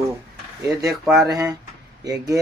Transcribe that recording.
ये देख पा रहे हैं ये।